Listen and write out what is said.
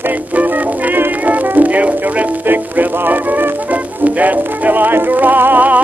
Futuristic rhythm, dead till I dry.